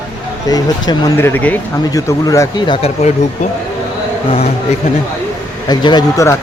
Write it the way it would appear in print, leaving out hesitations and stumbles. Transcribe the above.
এই হচ্ছে মন্দিরের গেট। আমি জুতোগুলো রাখি, রাখার পরে ঢুকবো। এখানে এক জায়গায় জুতো রাখ।